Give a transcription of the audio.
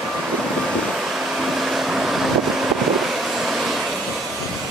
(no speech)